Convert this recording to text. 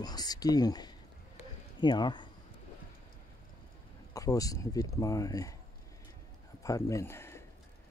Skiing here, close with my apartment.